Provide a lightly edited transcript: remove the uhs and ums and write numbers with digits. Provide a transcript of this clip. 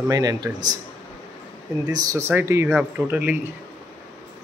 Main entrance. In this society you have totally.